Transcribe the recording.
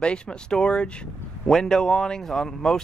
Basement storage, window awnings on most